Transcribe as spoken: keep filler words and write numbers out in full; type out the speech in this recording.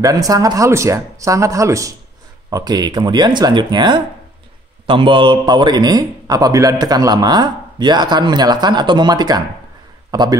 Dan sangat halus ya, sangat halus. Oke, kemudian selanjutnya tombol power ini apabila ditekan lama, dia akan menyalakan atau mematikan. Apabila